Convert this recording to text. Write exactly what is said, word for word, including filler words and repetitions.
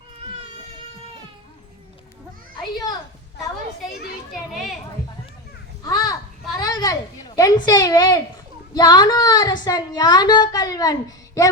ஐயோ, தவறு செய்து விட்டேனே. ஆ, பரல்கள், என் செய்வேன்? யானோ அரசன், யானோ கள்வன். என்.